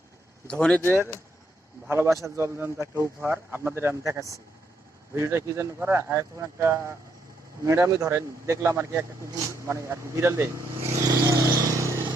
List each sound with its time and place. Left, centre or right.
0.4 s speech: centre
1.9 s speech: right
11.0 s vehicle: right